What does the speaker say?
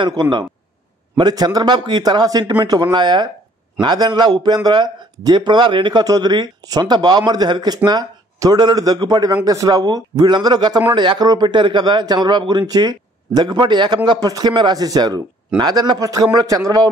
అనుకుందాం. మరి చంద్రబాబుకు ఈ తరహా సెంటిమెంట్లు ఉన్నాయా? నాదెండ్ల ఉపేంద్ర, జయప్రద, రేణుకా చౌదరి, సొంత బావమరిది హరికృష్ణ, తోడలుడు దగ్గుపాటి వెంకటేశ్వరరావు వీళ్ళందరూ గతంలో ఏకరువు పెట్టారు కదా చంద్రబాబు గురించి. దగ్గుపాటి ఏకంగా పుస్తకమే రాసేశారు. నాదెండ్ల పుస్తకంలో చంద్రబాబు